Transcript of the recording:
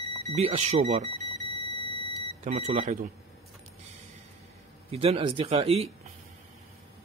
بالشوبر كما تلاحظون. إذن أصدقائي.